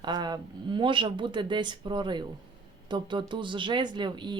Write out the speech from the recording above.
Може бути десь прорив. Тобто туз жезлів і